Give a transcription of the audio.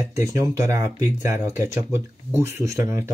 És nyomta rá a pizzára a ketchupot, gusztustalan.